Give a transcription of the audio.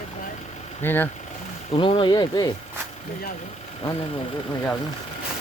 นี่นะ ตรงนู้นเลยเอ้ยพี่ อ๋อนั่นมันไม่ยาวนี่